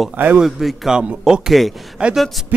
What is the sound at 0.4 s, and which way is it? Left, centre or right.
A man's voice, centre.